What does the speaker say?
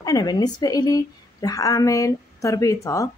أنا بالنسبة إلي رح أعمل تربيطة.